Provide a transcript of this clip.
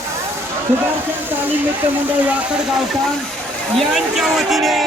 सुदर्शन तालीम मित्र मंडळ वाकड गावठाण यांच्या वतीने.